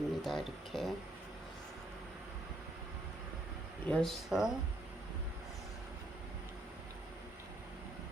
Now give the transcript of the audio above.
이렇게 여섯.